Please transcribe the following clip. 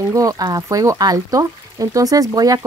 Tengo a fuego alto, entonces voy a